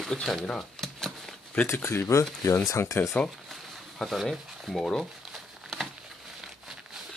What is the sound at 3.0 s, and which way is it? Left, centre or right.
Speech, left.